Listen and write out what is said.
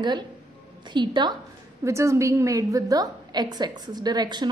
Angle theta which is being made with the x-axis, direction.